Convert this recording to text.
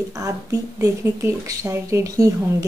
आप भी देखने के लिए एक्साइटेड ही होंगे।